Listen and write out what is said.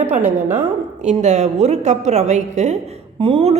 என்ன பண்ணுங்கன்னா, இந்த 1 கப் ரவைக்கு 3